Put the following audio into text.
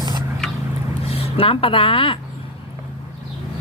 น้ำปลาร้า